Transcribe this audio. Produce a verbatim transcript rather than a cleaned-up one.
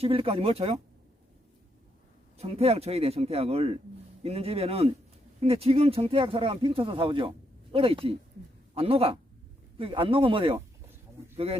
십 일까지 뭘 쳐요? 청태약 쳐야 돼, 청태약을. 있는 집에는. 근데 지금 청태약 사람 빙쳐서 사오죠? 얼어있지? 안 녹아. 안 녹으면 뭐 돼요? 그게.